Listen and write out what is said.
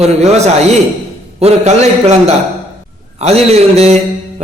ஒரு விவசாயி ஒரு கல்லை பிளந்தார். அதிலிருந்து.